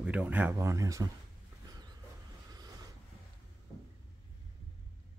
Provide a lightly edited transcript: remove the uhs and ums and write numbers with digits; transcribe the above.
We don't have on here, so.